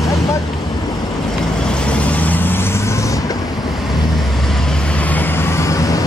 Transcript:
Maji.